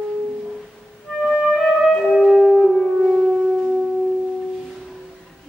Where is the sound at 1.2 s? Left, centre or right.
Centre.